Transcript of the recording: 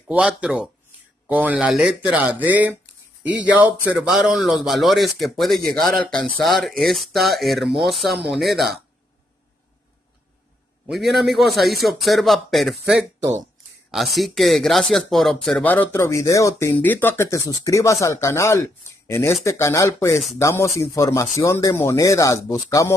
4 con la letra D. Y ya observaron los valores que puede llegar a alcanzar esta hermosa moneda. Muy bien, amigos, ahí se observa perfecto. Así que gracias por observar otro video. Te invito a que te suscribas al canal. En este canal pues damos información de monedas, buscamos